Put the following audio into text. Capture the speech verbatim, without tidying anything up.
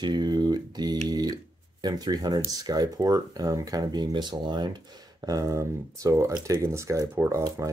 To the M three hundred Skyport um, kind of being misaligned. Um, so I've taken the Skyport off my